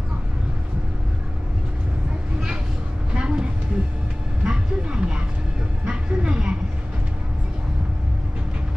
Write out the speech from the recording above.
まもなく松ヶ谷、松ヶ谷です。